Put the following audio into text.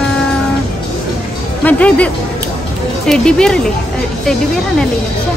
മറ്റേ ഇത് teddy bear ഇല്ലേ, ടെഡി ബിയർ ആണല്ലേ? പക്ഷെ.